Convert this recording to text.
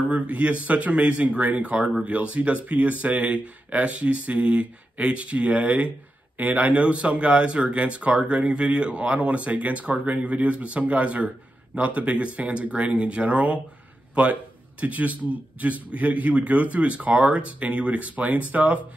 He has such amazing grading card reveals. He does PSA, SGC, HGA. And I know some guys are against card grading video. Well, I don't want to say against card grading videos, but some guys are not the biggest fans of grading in general. But to just he would go through his cards and he would explain stuff.